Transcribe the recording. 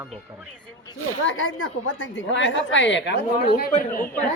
શું તો કાઢી નાખો પતંગ થી. કપાય. ઉપર ઉપર.